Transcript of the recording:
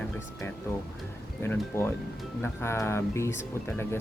Respeto. Ganun po. Naka-base po talaga.